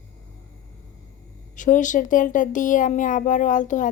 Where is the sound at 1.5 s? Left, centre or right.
Left.